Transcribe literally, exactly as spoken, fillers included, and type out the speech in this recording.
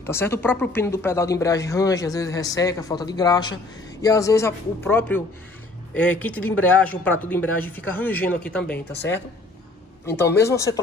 Tá certo? O próprio pino do pedal de embreagem range, às vezes resseca, falta de graxa. E às vezes a, o próprio é, kit de embreagem, o prato de embreagem fica rangendo aqui também, tá certo? Então, mesmo você